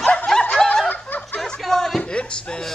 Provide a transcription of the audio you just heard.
Keep going. Extend.